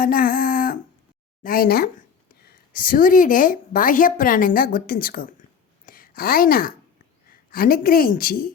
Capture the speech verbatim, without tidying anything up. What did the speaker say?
నాయన, సూర్యుడే బాహ్య ప్రాణంగా గుర్తుంచుకో. ఆయన అనుగ్రహించి.